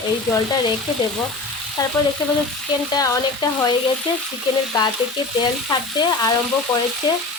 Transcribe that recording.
এই জলটা রেখে দেব। তারপর দেখতে পাচ্ছ চিকেনটা অনেকটা হয়ে গেছে, চিকেনের গা থেকে তেল ছাড়তে আরম্ভ করেছে।